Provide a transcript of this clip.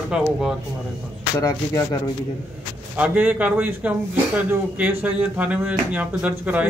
का होगा तुम्हारे पास। सर आगे क्या कार्रवाई की जाए? आगे ये कार्रवाई इसका जो केस है ये थाने में यहाँ पे दर्ज कराए।